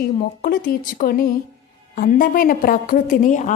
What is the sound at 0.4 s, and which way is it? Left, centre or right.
A woman's voice, left.